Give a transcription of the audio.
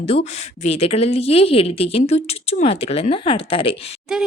ಎಂದು ವೇದಗಳಲ್ಲಿಯೇ ಹೇಳಿದೆ ಎಂದು ಚುಚ್ಚು ಮಾತುಗಳನ್ನು ಆಡ್ತಾರೆ.